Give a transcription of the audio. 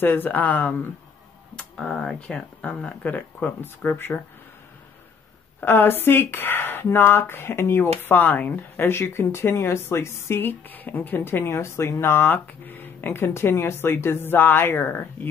Says, I'm not good at quoting scripture. Seek, knock, and you will find. As you continuously seek and continuously knock and continuously desire,